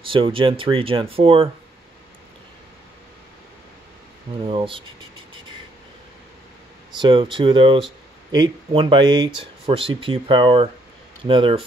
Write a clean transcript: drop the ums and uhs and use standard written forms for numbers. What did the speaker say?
So Gen 3, Gen 4. What else? So two of those. 8 1x8 for CPU power. Another